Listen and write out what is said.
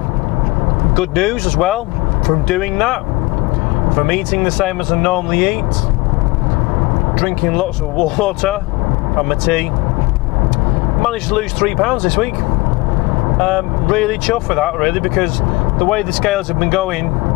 Good news as well, from doing that, from eating the same as I normally eat, drinking lots of water and my tea, managed to lose 3 pounds this week. Really chuffed with that, really, because the way the scales have been going,